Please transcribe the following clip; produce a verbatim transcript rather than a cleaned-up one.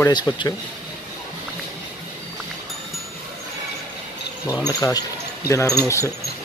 కూడా వేసుకోవచ్చు. బాగుంది కాస్ట్ దినార్ నూస్.